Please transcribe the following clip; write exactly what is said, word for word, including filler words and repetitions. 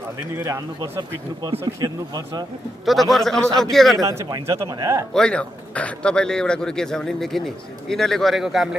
हल्लिने गरी हान्नुपर्छ, पिट्नुपर्छ, खेद्नुपर्छ। त्यो त गर्छ। अब अब के गर्ने? मान्छे भइन्छ त भने होइन। तपाईँले एउटा कुरो के छ भनेदेखि नि यिनीहरूले गरेको कामले।